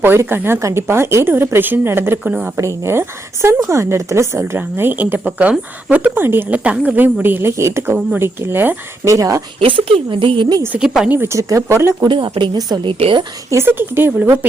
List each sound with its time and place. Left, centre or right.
0.0 s a woman's voice: right
9.0 s speech: right
9.6 s speech: right
10.8 s speech: centre
11.1 s a woman's voice: right
11.3 s speech: right
12.0 s speech: right
12.5 s a woman's voice: right
12.8 s speech: right
13.5 s a woman's voice: right